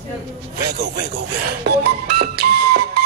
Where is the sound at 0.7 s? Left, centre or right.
Right.